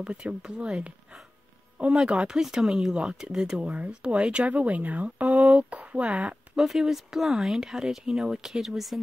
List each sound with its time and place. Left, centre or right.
0.0 s speech: centre
2.0 s speech: centre
6.5 s speech: centre